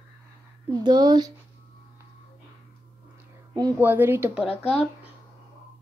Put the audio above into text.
2, un cuadrito por acá.